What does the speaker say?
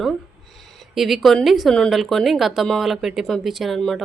ఇవి కొన్ని సున్నుండలు కొన్ని ఇంకా అత్తమ్మ వాళ్ళకి పెట్టి పంపించాను అనమాట.